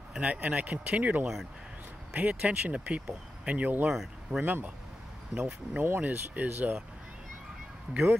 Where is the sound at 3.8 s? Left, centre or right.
Centre.